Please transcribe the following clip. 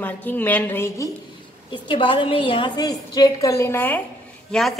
Marking main रहेगी। इसके बाद हमें यहाँ से स्ट्रेट कर लेना है। यहाँ से।